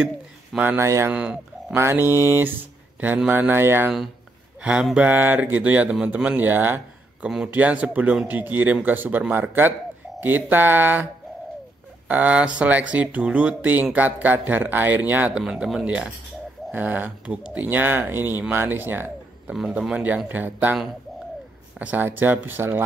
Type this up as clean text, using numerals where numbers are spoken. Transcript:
Mana yang manis dan mana yang hambar gitu ya teman-teman ya. Kemudian sebelum dikirim ke supermarket, kita seleksi dulu tingkat kadar airnya teman-teman ya. Nah, buktinya ini manisnya, teman-teman yang datang saja bisa.